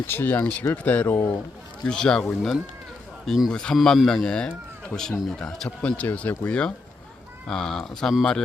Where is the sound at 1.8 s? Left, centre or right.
Centre.